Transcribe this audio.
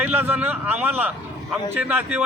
जाणं आम्हाला आमचे नातेवाईक.